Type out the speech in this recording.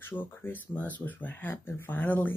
Actual Christmas, which will happen finally.